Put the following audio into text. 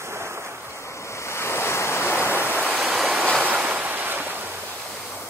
(no speech)